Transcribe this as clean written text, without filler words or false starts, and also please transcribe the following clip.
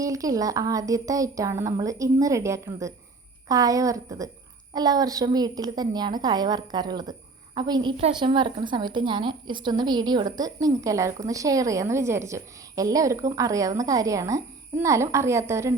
ഇതിലേക്കുള്ള ആദ്യത്തെ ഐറ്റമാണ് നമ്മൾ ഇന്ന് റെഡിയാക്കുന്നത്, കായ വറുത്തത്. എല്ലാ വർഷവും വീട്ടിൽ തന്നെയാണ് കായ വറുക്കാറുള്ളത്. അപ്പോൾ ഈ പ്രാവശ്യം വറുക്കുന്ന സമയത്ത് ഞാൻ ജസ്റ്റ് ഒന്ന് വീഡിയോ എടുത്ത് നിങ്ങൾക്ക് എല്ലാവർക്കും ഒന്ന് ഷെയർ ചെയ്യാമെന്ന് വിചാരിച്ചു. എല്ലാവർക്കും അറിയാവുന്ന കാര്യമാണ്, എന്നാലും അറിയാത്തവരുണ്ട്.